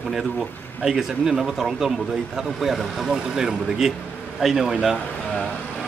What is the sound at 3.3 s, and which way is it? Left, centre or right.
A man's voice, centre.